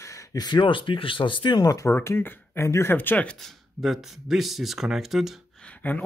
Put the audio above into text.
If your speakers are still not working and you have checked that this is connected and